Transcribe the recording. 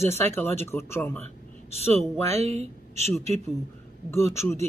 A psychological trauma. So why should people go through this?